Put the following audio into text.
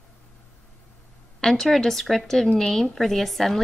Enter a descriptive name for the assembly